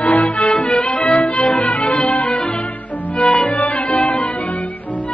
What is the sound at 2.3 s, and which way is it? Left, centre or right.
Music, left.